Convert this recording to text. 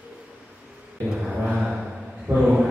มหาราช บรม